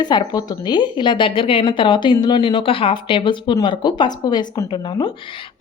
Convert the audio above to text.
సరిపోతుంది. ఇలా దగ్గరగా అయిన తర్వాత ఇందులో నేను ఒక half table spoon వరకు పసుపు వేసుకుంటున్నాను.